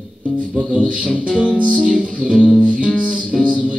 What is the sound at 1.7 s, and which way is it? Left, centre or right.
Music, right.